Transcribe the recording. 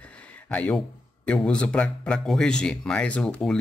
Aí eu uso para corrigir, mas o